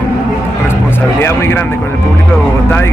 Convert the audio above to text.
Responsabilidad muy grande con el público de Bogotá.